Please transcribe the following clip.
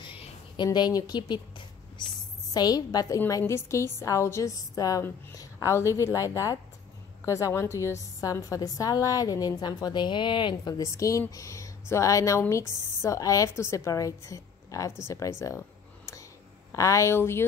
And then you keep it safe. But in this case, I'll leave it like that because I want to use some for the salad and then some for the hair and for the skin. So I now mix. So I have to separate. So I'll use.